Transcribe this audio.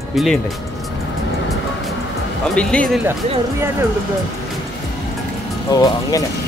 Bill ചെയ്യണ്ടേ? അവൻ bill ചെയ്തില്ല. ഓ അങ്ങനെ.